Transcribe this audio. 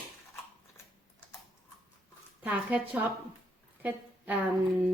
ทา ketchup แค่